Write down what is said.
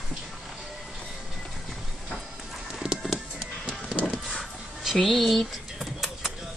Treat.